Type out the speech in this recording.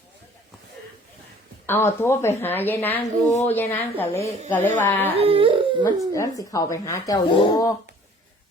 เอาโทรไปหายายนางอยู่ยายนางก็เลยว่ามันสิเข้าไปหาเจ้าอยู่